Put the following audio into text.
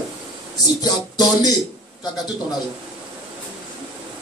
Si tu as donné, tu as gâté ton argent.